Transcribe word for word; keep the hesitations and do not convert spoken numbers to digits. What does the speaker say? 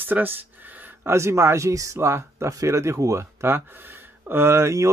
Extras, as imagens lá da feira de rua, tá? Uh, em